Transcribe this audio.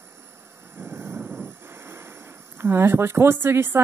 Ruhig großzügig sein.